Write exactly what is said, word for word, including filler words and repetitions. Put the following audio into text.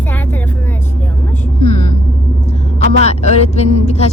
Bilgisayar tarafından açılıyormuş. Hmm. Ama öğretmenin birkaç